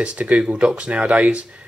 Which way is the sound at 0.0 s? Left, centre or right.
Right.